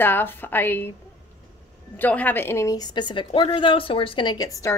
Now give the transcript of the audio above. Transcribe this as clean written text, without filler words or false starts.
Stuff. I don't have it in any specific order though, so we're just going to get started.